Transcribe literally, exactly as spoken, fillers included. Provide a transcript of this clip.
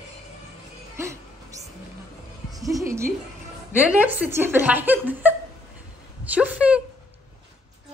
بسم الله. ليه لابسه تياب العيد؟ شوفي.